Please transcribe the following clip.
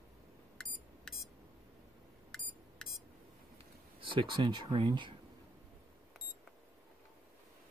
6-inch range.